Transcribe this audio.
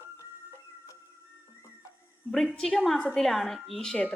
വൃശ്ചിക മാസത്തിലാണ് ഈ ക്ഷേത്രം.